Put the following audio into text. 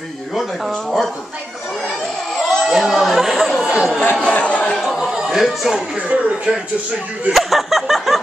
Your name is Harper. Oh, it's okay. It's okay. Fairy came to see you this year.